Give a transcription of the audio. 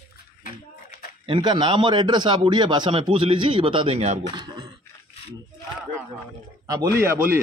इनका नाम और एड्रेस आप उड़िया भाषा में पूछ लीजिए, ये बता देंगे आपको। हाँ बोलिए, आप बोलिए।